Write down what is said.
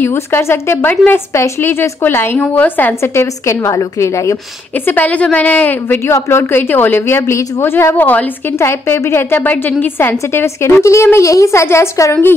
Use कर सकते हैं, बट मैं स्पेशली जो इसको लाई हूँ वो सेंसिटिव स्किन वालों के लिए लाई हूँ। इससे पहले जो मैंने वीडियो अपलोड करी थी ओलिविया ब्लीच, वो जो है वो all skin type पे भी रहता है, बट जिनकी सेंसिटिव स्किन उनके लिए मैं यही सजेस्ट करूंगी।